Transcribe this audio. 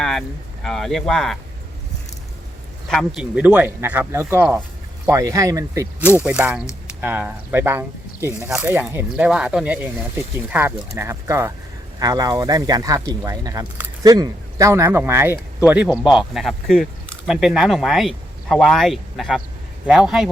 การ เรียกว่า ทำกิ่งไปด้วยนะครับ แล้วก็ปล่อยให้มันติดลูกไปบางกิ่งนะครับและอย่างเห็นได้ว่าต้นนี้เองเนี่ยมันติดกิ่งทาบอยู่นะครับ ก็ เราได้มีการทาบกิ่งไว้นะครับ ซึ่งเจ้าน้ำดอกไม้ตัวที่ผมบอกนะครับ คือมันเป็นน้ำดอกไม้ทวายนะครับ แล้วให้